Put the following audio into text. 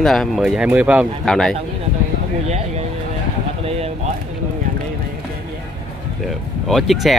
10:20 phải không? Tàu này. Được. Ủa chiếc xe.